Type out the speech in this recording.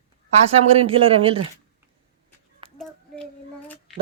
పాశ్రమ గారి ఇంటికి వెళ్ళారా? వెళ్ళరా.